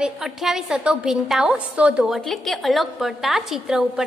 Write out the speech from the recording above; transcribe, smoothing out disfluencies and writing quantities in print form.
28 હતો ભિન્નતાઓ શોધો, એટલે કે અલગ પડતા ચિત્ર ઉપર.